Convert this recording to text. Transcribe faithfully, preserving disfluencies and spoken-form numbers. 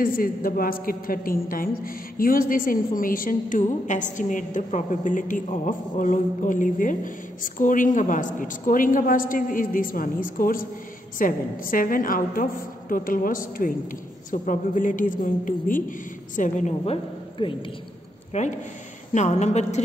The basket thirteen times. Use this information to estimate the probability of Oliver scoring a basket. Scoring a basket is this one. He scores seven. seven out of total was twenty. So probability is going to be seven over twenty, right? Now number three.